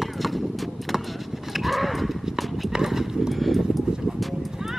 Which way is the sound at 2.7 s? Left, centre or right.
Centre.